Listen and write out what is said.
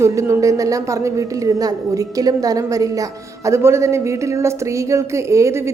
ചൊല്ലുന്നുണ്ട് എന്നെല്ലാം പറഞ്ഞ് വീട്ടിലിരുന്നാൽ ഒരിക്കലും ധനം വരില്ല. അതുപോലെ തന്നെ വീട്ടിലുള്ള സ്ത്രീകൾക്ക് ഏത്